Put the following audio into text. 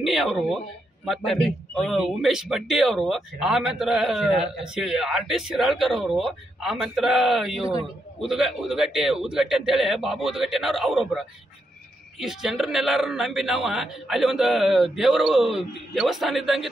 ಅವರು, ಮತ್ತು ಉಮೇಶ್ ಬಡ್ಡಿ ಅವರು, ಆನಂತರ RT Shiralkar ಅವರು, ಆನಂತರ ಇವು ಉದ್ಗಟ್ಟಿ ಅಂತೇಳಿ ಬಾಬು ಉದ್ಗಟ್ಟಿನವ್ರು ಅವರೊಬ್ರು. ಇಷ್ಟು ಜನರನ್ನೆಲ್ಲರನ್ನು ನಂಬಿ ನಾವು ಅಲ್ಲಿ ಒಂದು ದೇವರು ದೇವಸ್ಥಾನ ಇದ್ದಂಗೆ.